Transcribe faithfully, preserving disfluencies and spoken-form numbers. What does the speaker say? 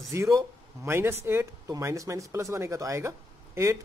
Zero minus eight, तो minus minus plus बनेगा तो आएगा एट।